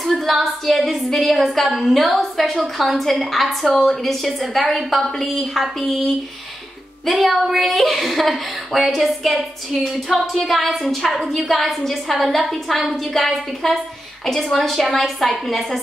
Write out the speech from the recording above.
With last year, this video has got no special content at all. It is just a very bubbly, happy video, really, where I just get to talk to you guys and chat with you guys and just have a lovely time with you guys, because I just want to share my excitement, as I